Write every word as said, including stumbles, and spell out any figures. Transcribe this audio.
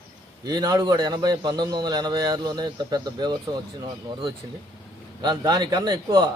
ఈనాడు కూడా ఎనభై పంతొమ్మిది వందల ఎనభై ఆరులోనే ఇంత పెద్ద బీభత్సం వచ్చిన వరద వచ్చింది. కానీ దానికన్నా ఎక్కువ.